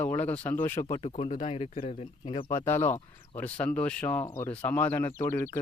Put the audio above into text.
உலகம் சந்தோஷப்பட்டு கொண்டு தான் இருக்கிறது. எங்கே பார்த்தாலும் ஒரு சந்தோஷம், ஒரு சமாதானத்தோடு.